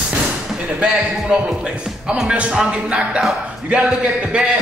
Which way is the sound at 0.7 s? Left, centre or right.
Centre.